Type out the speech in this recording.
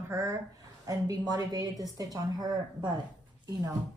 Her and be motivated to stitch on her, but you know.